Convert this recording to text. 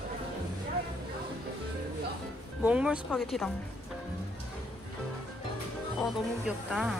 먹물 스파게티당. 와, 너무 귀엽다.